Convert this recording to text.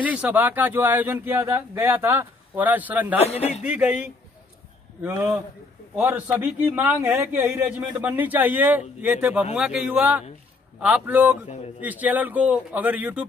सभा का जो आयोजन किया गया था और आज श्रद्धांजलि दी गई और सभी की मांग है कि यही रेजिमेंट बननी चाहिए। ये थे भभुआ के युवा। आप लोग इस चैनल को अगर यूट्यूब।